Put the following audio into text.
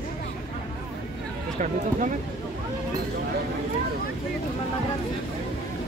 Is Carlitos coming?